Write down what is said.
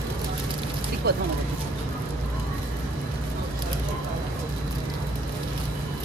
你过痛了。